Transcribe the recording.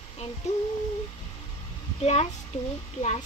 And 2 plus 2 plus